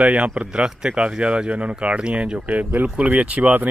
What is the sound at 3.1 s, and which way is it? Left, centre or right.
Speech, right.